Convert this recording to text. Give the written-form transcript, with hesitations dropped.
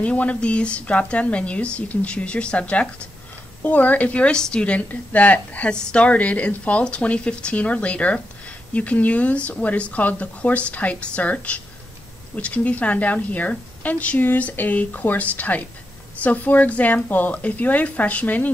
Any one of these drop-down menus, you can choose your subject, or if you're a student that has started in fall of 2015 or later, you can use what is called the course type search, which can be found down here, and choose a course type. So for example, if you're a freshman,